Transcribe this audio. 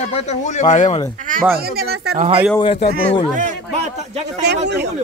Vale, démosle. Ajá, ¿dónde va a estar usted? Ajá, yo voy a estar por Julio. Ya que está igual que Julio.